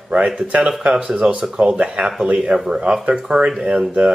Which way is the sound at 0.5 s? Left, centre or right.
Centre.